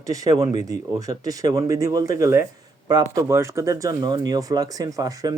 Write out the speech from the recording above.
সেবনবিধি। ঔষধটির সেবনবিধি বলতে গেলে প্রাপ্তবয়স্কদের জন্য নিওফ্লক্সিন 500।